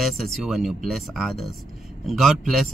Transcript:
Blesses you when you bless others. And God blesses.